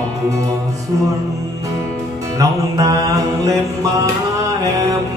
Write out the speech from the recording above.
Mùa xuân nồng nàn lên má em.